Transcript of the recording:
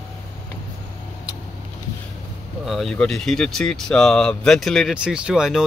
You got your heated seats, ventilated seats too. I know